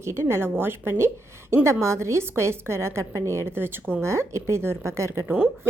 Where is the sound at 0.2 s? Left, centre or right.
Right.